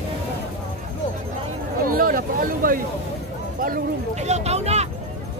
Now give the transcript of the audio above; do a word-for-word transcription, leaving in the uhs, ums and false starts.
Alo, na palo bay. Palo room. Ayaw, tao na!